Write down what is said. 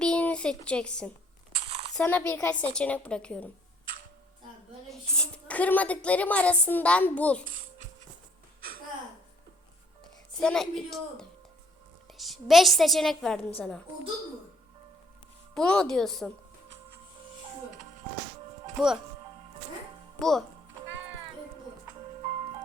Birini seçeceksin. Sana birkaç seçenek bırakıyorum. Tamam, böyle bir şey yok. Kırmadıklarım arasından bul. Ha. Senin Sana 2, biliyorum. 4, 5. 5 seçenek verdim sana. Odun mu? Bunu mu diyorsun? Şu. Bu. Bu. Yok bu.